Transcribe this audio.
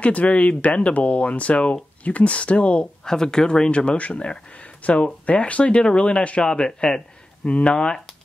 It's very bendable, and so you can still have a good range of motion there. So they actually did a really nice job at not